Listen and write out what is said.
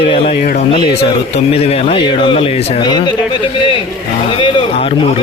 9,700 వేశారు. 9,700 వేశారు. ఆర్మూరు.